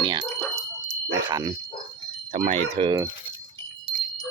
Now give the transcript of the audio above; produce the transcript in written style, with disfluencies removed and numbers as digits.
เนี่ย นายขัน ทำไมเธอ